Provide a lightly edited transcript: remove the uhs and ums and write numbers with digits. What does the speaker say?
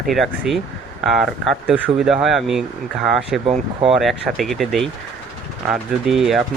রাখছি, আর কাটতেও সুবিধা হয়। আমি ঘাস এবং খড় একসাথে কেটে দেই। আর যদি আপনি